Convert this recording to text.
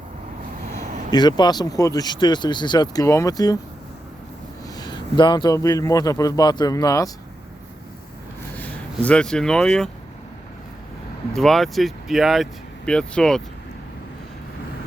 І запасом ходу 480 км. Даний автомобіль можна придбати в нас за ціною 25 500.